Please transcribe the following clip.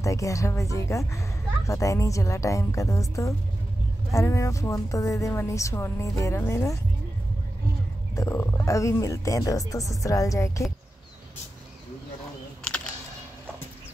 था 11 बजे का, पता ही नहीं चला टाइम का दोस्तों। अरे मेरा फ़ोन तो दे दे मनीष, फ़ोन नहीं दे रहा मेरा। तो अभी मिलते हैं दोस्तों ससुराल जाके।